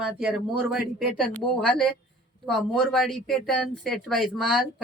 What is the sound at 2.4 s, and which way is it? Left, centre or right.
A woman's voice, centre.